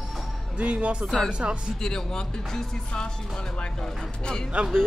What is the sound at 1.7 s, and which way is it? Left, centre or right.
Speech, centre.